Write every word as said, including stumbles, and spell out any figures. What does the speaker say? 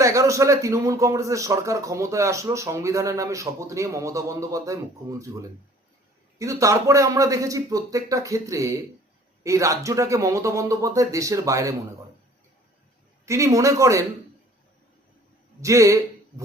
এগারো সালে তৃণমূল কংগ্রেসের সরকার ক্ষমতায় আসলো, সংবিধানের নামে শপথ নিয়ে মমতা বন্দ্যোপাধ্যায় মুখ্যমন্ত্রী হলেন। কিন্তু তারপরে আমরা দেখেছি প্রত্যেকটা ক্ষেত্রে এই রাজ্যটাকে মমতা বন্দ্যোপাধ্যায় দেশের বাইরে মনে করেন। তিনি মনে করেন যে।